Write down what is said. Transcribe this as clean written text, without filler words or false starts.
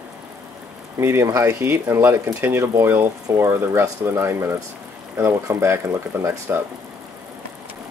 Medium-high heat and let it continue to boil for the rest of the 9 minutes, and then we'll come back and look at the next step.